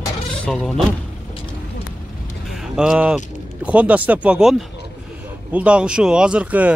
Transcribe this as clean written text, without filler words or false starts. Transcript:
Салону. Honda Step Wagon. Бул дагы ушу азыркы.